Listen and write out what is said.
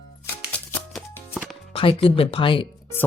ไพ่ขึ้นเป็นไพ่